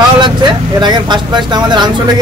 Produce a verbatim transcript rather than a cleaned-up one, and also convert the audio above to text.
ভালো লাগছে। এর আগের ফার্স্ট প্রাইজটা আমাদের আঞ্চলিক।